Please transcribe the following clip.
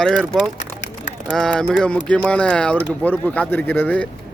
வரவேற்போம். மிக முக்கியமான அவருக்கு பொறுப்பு காத்திருக்கிறது.